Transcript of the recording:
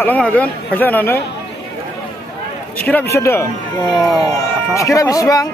लांनो हागोन फैसा होनानै। टिकेटआ बेसेबां? टिकेटआ बेसेबां?